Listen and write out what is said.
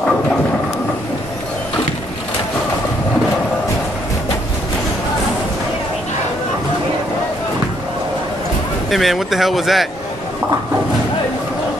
Hey man, what the hell was that?